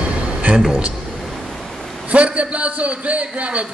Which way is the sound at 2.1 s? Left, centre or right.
Right.